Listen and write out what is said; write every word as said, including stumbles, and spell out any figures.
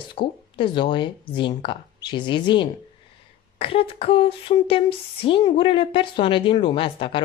De Zoe, Zinca și Zizin. Cred că suntem singurele persoane din lumea asta care